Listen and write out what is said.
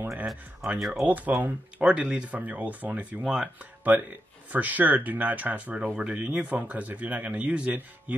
On your old phone, or delete it from your old phone if you want, but for sure do not transfer it over to your new phone, because if you're not going to use it,